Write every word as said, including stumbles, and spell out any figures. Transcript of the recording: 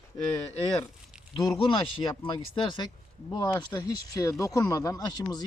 Ee, eğer durgun aşı yapmak istersek bu ağaçta hiçbir şeye dokunmadan aşımızı